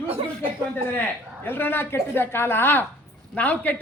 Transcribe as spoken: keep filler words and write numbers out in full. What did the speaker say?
ಜ್ಯೂಸ್ಗಳು ಕೆಟ್ಟು ಅಂತಿದ್ದಾರೆ. ಎಲ್ರಣ ಕೆಟ್ಟಿದೆ ಕಾಲ, ನಾವು ಕೆಟ್ಟ.